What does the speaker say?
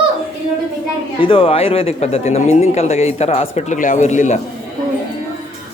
ಇದು ಆಯುರ್ವೇದಿಕ್ ಪದ್ಧತಿ. ನಮ್ಮ ಹಿಂದಿನ ಕಾಲದಾಗ ಈ ಥರ ಹಾಸ್ಪಿಟ್ಲ್ಗಳು ಯಾವ ಇರಲಿಲ್ಲ.